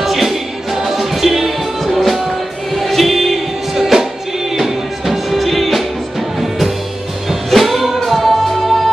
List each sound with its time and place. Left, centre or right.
0.0 s music: centre